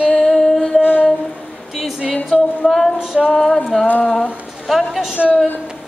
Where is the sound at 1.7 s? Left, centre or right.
Centre.